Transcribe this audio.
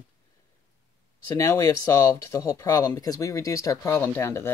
So now we have solved the whole problem because we reduced our problem down to